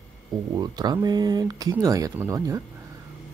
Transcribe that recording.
Ultraman Ginga ya teman-teman ya.